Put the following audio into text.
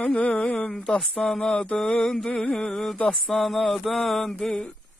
Ölüm dastana döndü, dastana döndü.